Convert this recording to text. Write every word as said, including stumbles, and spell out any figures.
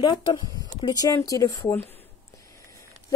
Включаем телефон.